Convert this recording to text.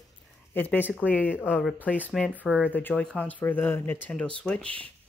It's basically a replacement for the Joy-Cons for the Nintendo Switch.